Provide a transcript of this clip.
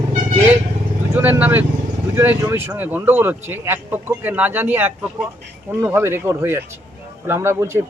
যে দুজনের নামে দুজনের জমির সঙ্গে গণ্ডগোল হচ্ছে, এক পক্ষকে না জানিয়ে এক পক্ষ অন্যভাবে রেকর্ড হয়ে যাচ্ছে। ফলে আমরা বলছি।